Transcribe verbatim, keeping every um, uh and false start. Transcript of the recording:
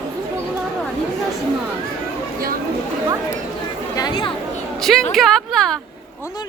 Uzun kollular var. Ne güzel şunlar. Ya bak. Derya. Çünkü abla Onur.